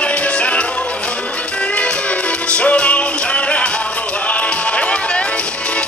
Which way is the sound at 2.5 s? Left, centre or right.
Left.